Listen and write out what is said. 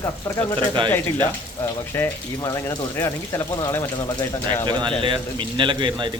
അത്രക്ക് അങ്ങോട്ട് എഫക്റ്റ് ആയിട്ടില്ല. പക്ഷേ ഈ മഴ ഇങ്ങനെ തുടരുകയാണെങ്കിൽ ചിലപ്പോൾ നാളെ മറ്റന്നാളൊക്കെ ആയിട്ട് അങ്ങനെ ആവാൻ നല്ല മിന്നലൊക്കെ വരുന്നതായിട്ട്.